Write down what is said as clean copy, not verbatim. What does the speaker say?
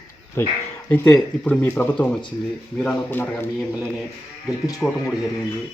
Right. అయితే ఇప్పుడు మీ ప్రభుత్వం వచ్చింది, మీరు అనుకున్నట్టుగా మీ ఎమ్మెల్యేని గెలిపించుకోవటం కూడా జరిగింది.